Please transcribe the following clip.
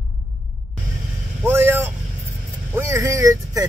Well, y'all, we are here at the